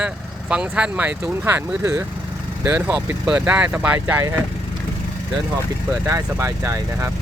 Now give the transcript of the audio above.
ฟังก์ชันใหม่จูนผ่านมือถือ เดินหอบปิดเปิดได้สบายใจฮะ เดินหอบปิดเปิดได้สบายใจนะครับ